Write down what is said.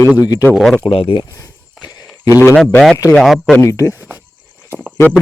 தூக்கிட்டு ஓடக்கூடாது. இல்லைன்னா பேட்டரி ஆஃப் பண்ணிவிட்டு எப்படி.